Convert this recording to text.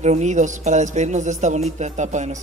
Reunidos para despedirnos de esta bonita etapa de nuestra